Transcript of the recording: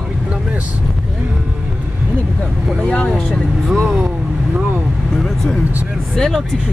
מתנמס. הנה, בכל היער יש שלג. לא, לא. באמת זה. זה לא ציפיתי.